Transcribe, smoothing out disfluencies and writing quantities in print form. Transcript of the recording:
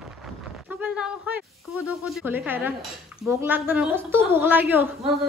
तपाईँले त अब खै कोदोको खोले खाएर भोक लाग्दैन, कस्तो भोक लाग्यो।